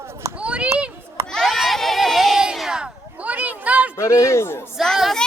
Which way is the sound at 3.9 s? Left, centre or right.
Left.